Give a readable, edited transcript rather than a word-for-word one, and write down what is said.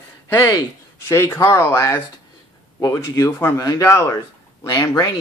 Hey, Shay Carl asked, what would you do for $1 million? Lambrini